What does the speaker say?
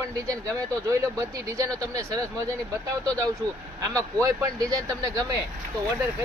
પણ ડિઝાઇન ગમે તો જોઈ લો, બધી ડિઝાઇનો તમને સરસ મજાની બતાવતો જ આવું છું. આમાં કોઈ પણ ડિઝાઇન તમને ગમે તો ઓર્ડર.